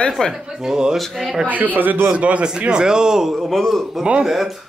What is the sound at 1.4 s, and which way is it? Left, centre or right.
Speech, right.